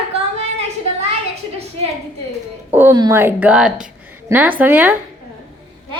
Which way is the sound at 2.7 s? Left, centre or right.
Centre.